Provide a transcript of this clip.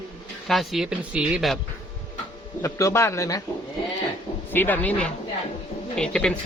ทาสีเป็นสีแบบตัวบ้านเลยนะ สีแบบนี้เนี่ย จะเป็น